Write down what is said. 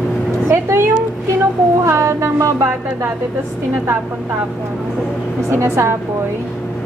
Ito yung kinukuha ng mga bata dati, tapos tinatapon-tapon. Yung sinasaboy.